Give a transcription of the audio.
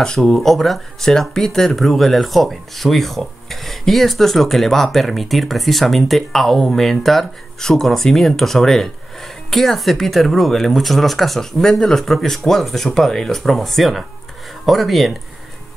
Su obra será Peter Bruegel el Joven, su hijo. Y esto es lo que le va a permitir precisamente aumentar su conocimiento sobre él. ¿Qué hace Peter Bruegel en muchos de los casos? Vende los propios cuadros de su padre y los promociona. Ahora bien,